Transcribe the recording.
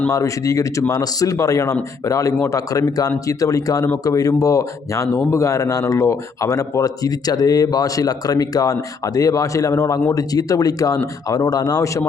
വിശദീകരിച്ചു, മനസ്സിൽ പറയണം. ഒരാൾ ഇങ്ങോട്ട് ആക്രമിക്കാനും ചീത്ത വിളിക്കാനുമൊക്കെ വരുമ്പോൾ ഞാൻ നോമ്പുകാരനാണല്ലോ, അവനെ തിരിച്ച് അതേ ഭാഷയിൽ ആക്രമിക്കാൻ, അതേ ഭാഷയിൽ അവനോട് അങ്ങോട്ട് ചീത്ത വിളിക്കാൻ, അവനോട് അനാവശ്യമായ